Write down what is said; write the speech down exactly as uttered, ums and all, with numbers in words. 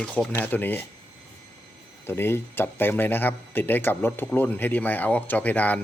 ครบนะฮะตัวนี้ ตัวนี้จัดเต็มเลยนะครับ ติดได้กับรถทุกรุ่น HDMI เอาออกจอเพดาน